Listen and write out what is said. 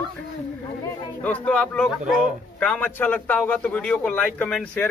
दोस्तों, आप लोग को काम अच्छा लगता होगा तो वीडियो को like, comment, share.